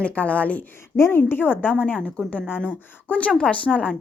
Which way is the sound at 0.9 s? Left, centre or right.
Left.